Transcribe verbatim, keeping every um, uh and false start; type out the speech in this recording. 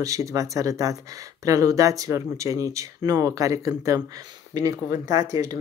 Sfârșit v-ați arătat, prealăudaților mucenici, nouă care cântăm. Binecuvântat ești.